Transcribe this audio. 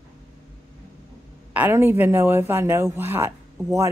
I don't even know if I know what